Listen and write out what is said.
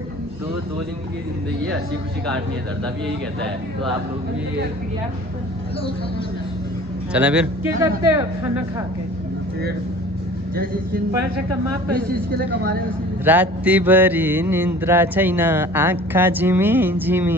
तो 2 दिन की जिंदगी है, हंसी खुशी काटनी है, दर्दा भी यही कहता है। तो आप लोग भी चलें फिर। क्या करते हो खाना खा के? पैसा कमाते। इस चीज के लिए कमा रहे हैं। राति भरि निद्रा छैन, आँखा झिमी झिमी।